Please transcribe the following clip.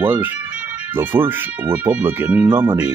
Was the first Republican nominee.